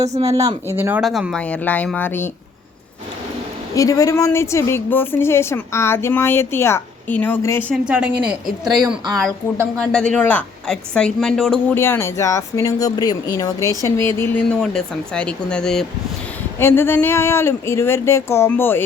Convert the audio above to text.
വീഡിയോസുമെല്ലാം ഇതിനോടകം വൈറലായി മാറി. ഇരുവരും ഒന്നിച്ച് ബിഗ് ബോസിന് ശേഷം ആദ്യമായി എത്തിയ ഇനോഗ്രേഷൻ ചടങ്ങിന് ഇത്രയും ആൾക്കൂട്ടം കണ്ടതിലുള്ള എക്സൈറ്റ്മെൻറ്റോടു കൂടിയാണ് ജാസ്മിനും ഗബ്രിയും ഇനോഗ്രേഷൻ വേദിയിൽ നിന്നുകൊണ്ട് സംസാരിക്കുന്നത്. എന്തു തന്നെയായാലും ഇരുവരുടെ കോംബോ.